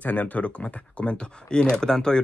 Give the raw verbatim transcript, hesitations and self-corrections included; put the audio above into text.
チャンネル登録、またコメント、いいね、ボタン等。